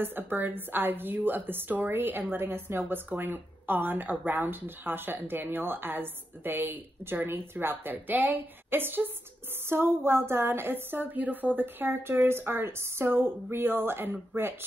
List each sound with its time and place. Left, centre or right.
0.0 s a woman's voice: right